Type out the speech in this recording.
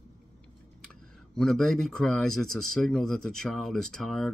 When a baby cries, it's a signal that the child is tired.